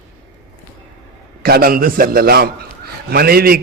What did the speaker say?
கடந்து செல்லலாம். மனைவி.